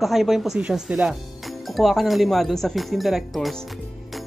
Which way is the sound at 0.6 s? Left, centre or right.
Centre.